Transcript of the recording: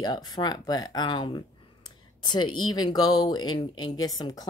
Up front, but to even go and get some